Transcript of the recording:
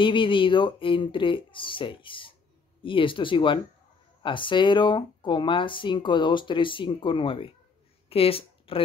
Dividido entre 6. Y esto es igual a 0,52359, que es